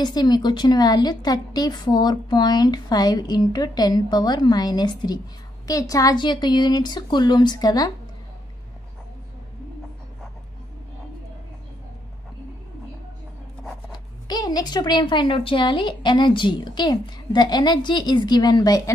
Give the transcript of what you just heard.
చేస్తే మీకు వచ్చిన value 34.5 into 10 power -3. Okay, charge యొక్క యూనిట్స్ కులూమ్స్ కదా. ఓకే, నెక్స్ట్ ఇప్పుడు ఏం ఫైండ్ అవుట్ చేయాలి? Energy. Okay, the energy is given by.